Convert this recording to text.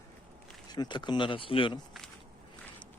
Şimdi takımları hazırlıyorum.